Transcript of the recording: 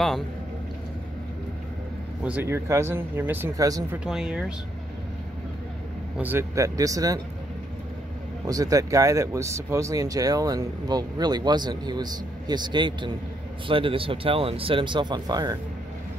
Was it your cousin, your missing cousin for 20 years? Was it that dissident? Was it that guy that was supposedly in jail and, well, really wasn't? He escaped and fled to this hotel and set himself on fire.